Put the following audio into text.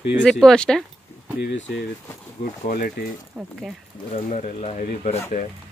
Zip ಅಷ್ಟೇ. PVC with good quality. Runner ಎಲ್ಲ heavy ಬರುತ್ತೆ.